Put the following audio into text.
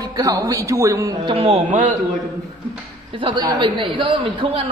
Cái hậu vị chua trong mồm á. Chua trong. Thế sao tự nhiên mình lại rõ mình không ăn.